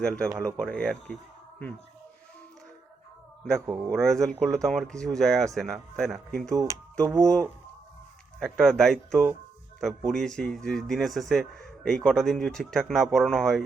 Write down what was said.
রেজাল্টটা ভালো করে, এই আর কি। হুম। দেখো, ওরা রেজাল্ট করলে তো আমার কিছু যায় আসে না, তাই না? কিন্তু তবুও একটা দায়িত্ব, তা পড়িয়েছি, যে দিনের শেষে এই কটা দিন যদি ঠিকঠাক না পড়ানো হয়।